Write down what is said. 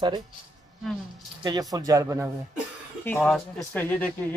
सारे इसका ये फुल जाल बना हुआ है। और इसका ये देखिए।